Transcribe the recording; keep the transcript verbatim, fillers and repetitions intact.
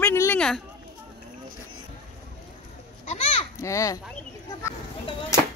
அப்படியே நில்லுங்க. ஆ.